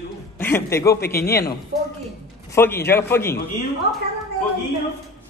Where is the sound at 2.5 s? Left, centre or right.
Centre.